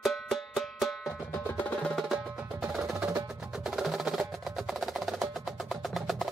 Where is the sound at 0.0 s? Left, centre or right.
Centre.